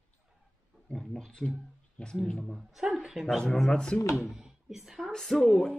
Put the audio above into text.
Oh, noch zu. Lassen wir nochmal. Sandcreme. Lassen wir mal zu. Ist So,